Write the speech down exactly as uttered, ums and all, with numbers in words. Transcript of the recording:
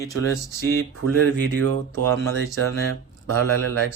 চলে এসেছি ফুলের ভিডিও। তো আপনাদের এই চ্যানেলে ভালো লাগলে লাইক।